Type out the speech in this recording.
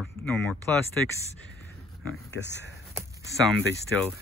No more plastics. I guess some they still